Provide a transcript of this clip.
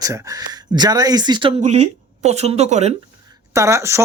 আচ্ছা, যারা এই সিস্টেমগুলি পছন্দ করেন তারা।